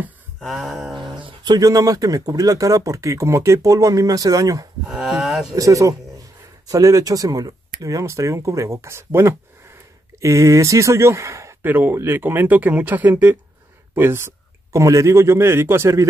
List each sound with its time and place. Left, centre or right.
0.4 s a sound: centre
1.0 s speech: right
4.8 s speech: centre
5.6 s speech: right
10.2 s speech: right
11.6 s speech: right